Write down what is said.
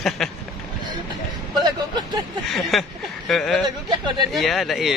Belagu konten. Belagu ya kontennya. Iya, ada.